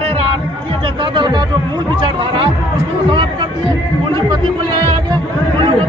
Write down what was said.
राष्ट्रीय जनता दल का जो मूल विचारधारा उसको तो समाप्त कर दिए, पूंजीपति को ले आए आगे। उन लोगों।